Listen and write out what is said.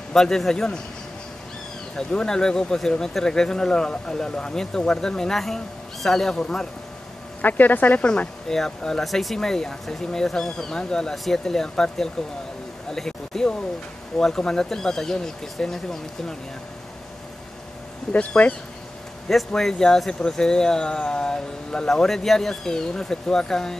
Va al desayuno. Desayuna, luego posteriormente regresa uno al alojamiento, guarda el menaje, sale a formar. ¿A qué hora sale a formar? A las 6:30, 6:30 estamos formando, a las 7 le dan parte al ejecutivo o al comandante del batallón, el que esté en ese momento en la unidad. ¿Después? Después ya se procede a las labores diarias que uno efectúa acá.